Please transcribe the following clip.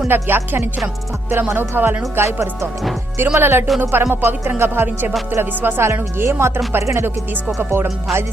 వ్యాఖ్యానించడం భక్తుల మనోభావాలను గాయపరుస్తోంది. తిరుమల లడ్డూను పరమ పవిత్రంగా భావించే భక్తుల విశ్వాసాలను ఏమాత్రం పరిగణలోకి తీసుకోకపోవడం.